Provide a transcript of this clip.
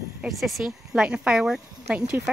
There's Sissy, lighting a firework, lighting two fireworks.